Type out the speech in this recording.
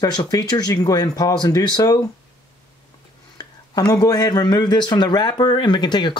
Special features, you can go ahead and pause and do so. I'm going to go ahead and remove this from the wrapper and we can take a